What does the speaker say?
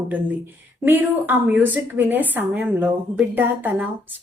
ఉంటుంది. మీరు ఆ మ్యూజిక్ వినే సమయంలో బిడ్డ తన